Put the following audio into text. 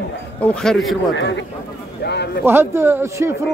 او خارج الوطن. وهذا ال chiffre.